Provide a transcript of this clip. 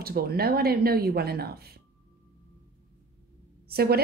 No, I don't know you well enough. So whatever.